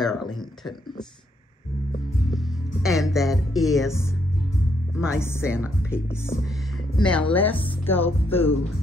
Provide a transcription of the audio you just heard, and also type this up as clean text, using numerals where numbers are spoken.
Burlingtons. And that is my centerpiece. Now let's go through.